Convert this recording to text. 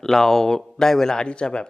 เราได้เวลาที่จะแบบ